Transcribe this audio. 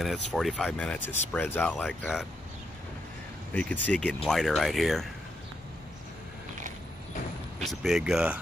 Minutes, 45 minutes, it spreads out like that. But you can see it getting wider right here. There's a big